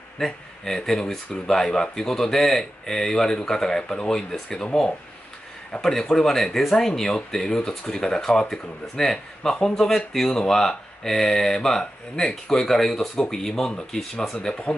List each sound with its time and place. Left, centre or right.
0.2 s speech: centre
5.7 s speech: centre